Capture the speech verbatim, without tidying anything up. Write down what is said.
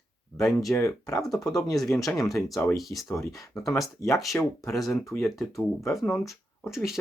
będzie prawdopodobnie zwieńczeniem tej całej historii. Natomiast jak się prezentuje tytuł wewnątrz? Oczywiście.